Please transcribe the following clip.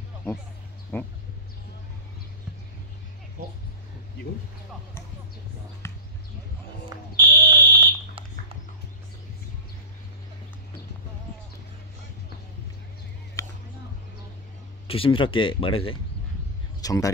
어? 어? 이걸? 조심스럽게 말해도 돼? 정다리.